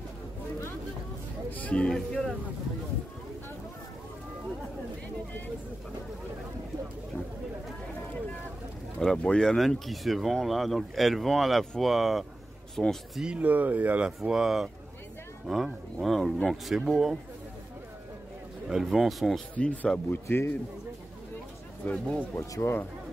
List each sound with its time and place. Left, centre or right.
1.5 s a sound: centre
2.0 s speech: centre
9.0 s speech: centre
13.2 s speech: centre
18.7 s speech: centre
19.5 s speech: centre
21.8 s speech: centre
22.5 s speech: left